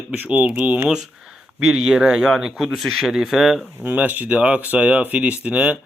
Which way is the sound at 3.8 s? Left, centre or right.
Right.